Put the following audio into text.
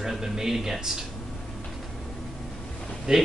Has been made against. They